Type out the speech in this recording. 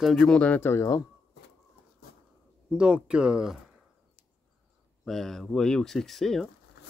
Quand même du monde à l'intérieur. Hein. Donc, ben, vous voyez où c'est que c'est. Hein.